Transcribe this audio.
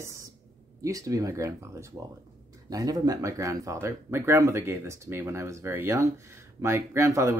This used to be my grandfather's wallet. Now, I never met my grandfather. My grandmother gave this to me when I was very young. My grandfather